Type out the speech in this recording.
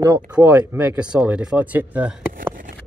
Not quite mega solid. If I tip the